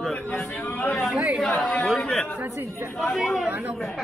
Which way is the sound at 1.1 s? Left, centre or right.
Centre.